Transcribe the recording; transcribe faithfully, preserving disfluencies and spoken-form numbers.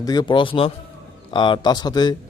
একদিকে পড়াশোনা আর তার সাথে।